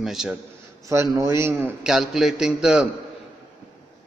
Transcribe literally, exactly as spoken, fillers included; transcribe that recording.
Measured. For knowing, calculating the.